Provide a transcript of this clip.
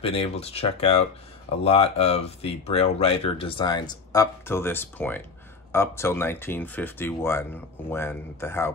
Been able to check out a lot of the Braille writer designs up till this point, up till 1951, when the HAL